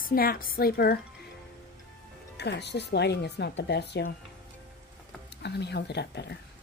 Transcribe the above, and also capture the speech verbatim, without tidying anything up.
Snap sleeper. Gosh, this lighting is not the best, y'all. Let me hold it up better.